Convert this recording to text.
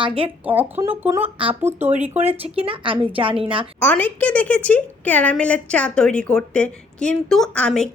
আগে কখনো কোনো আপু তৈরি করেছে কিনা আমি জানি না। অনেককে দেখেছি ক্যারামেলের চা তৈরি করতে, কিন্তু আমি